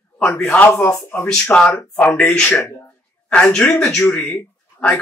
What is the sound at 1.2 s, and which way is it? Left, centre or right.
Speech, centre.